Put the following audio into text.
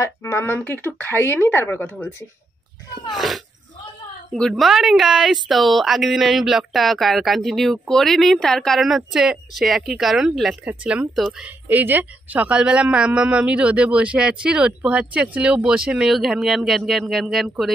মাম্মামকে একটু খাইয়ে নিই, তারপর কথা বলছি। Good morning guys. তো আগের দিন আমি ব্লগটা কন্টিনিউ করিনি, তার কারণ হচ্ছে সে একই কারণ, ল্যাদ খাচ্ছিলাম। তো এই যে সকালবেলা মাম্মাম আমি রোদে বসে আছি, রোদ পোহাচ্ছি। অ্যাকচুয়ালি ও বসে নেই, ও ঘ্যান ঘ্যান ঘ্যান ঘ্যান ঘ্যান ঘ্যান করে।